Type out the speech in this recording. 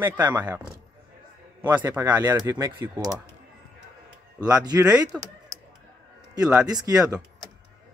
Como é que tá aí, Marreco? Mostra aí pra galera ver como é que ficou, ó. Lado direito e lado esquerdo.